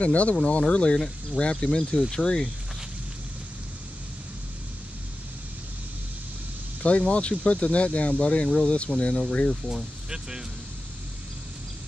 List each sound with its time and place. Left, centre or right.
0.0 s speech: left
0.9 s speech: centre
6.8 s speech: left
10.0 s speech: centre